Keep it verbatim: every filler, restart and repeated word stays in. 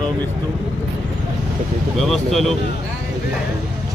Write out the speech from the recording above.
గౌరవిస్తూ వ్యవస్థలు.